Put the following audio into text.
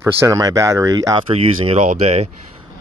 of my battery after using it all day.